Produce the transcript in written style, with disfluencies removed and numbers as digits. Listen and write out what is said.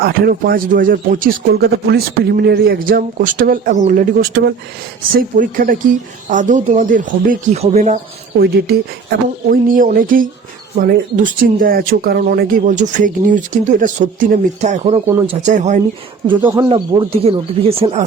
18/5/2025 Kolkata police preliminary exam constable এবং lady constable, সেই পরীক্ষাটা কি আদৌ তোমাদের হবে কি হবে না ওই ডেটে, এবং ওই নিয়ে অনেকেই মানে দুশ্চিন্তায় আছো, কারণ অনেকেই বলছো ফেক নিউজ, কিন্তু এটা সত্যি না মিথ্যা এখনও কোনো যাচাই হয়নি যতক্ষণ না বোর্ড থেকে নোটিফিকেশান।